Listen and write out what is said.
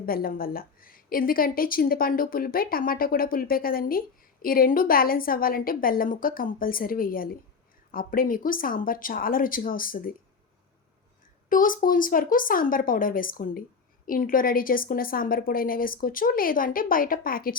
బెల్లం వల్ల. ఎందుకంటే చింతపండు పులిపే, టమాటా కూడా పులిపే కదండి. ఈ రెండు బ్యాలెన్స్ అవ్వాలంటే బెల్లం ముక్క కంపల్సరీ వేయాలి. అప్పుడే మీకు సాంబార్ చాలా రుచిగా వస్తుంది. 2 స్పూన్స్ వరకు సాంబార్ పౌడర్ వేసుకోండి. ఇంట్లో రెడీ చేసుకున్న సాంబార్ పొడి అయినా వేసుకోవచ్చు, లేదు అంటే బయట ప్యాకెట్స్.